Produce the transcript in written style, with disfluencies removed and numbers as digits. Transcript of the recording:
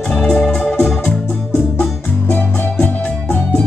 (no speech)